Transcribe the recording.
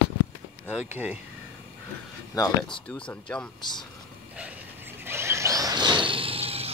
Okay, now let's do some jumps.